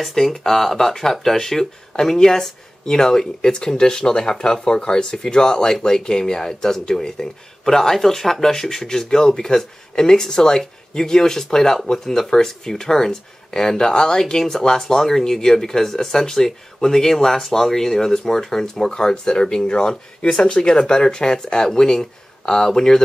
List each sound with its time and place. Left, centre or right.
0.0 s speech: centre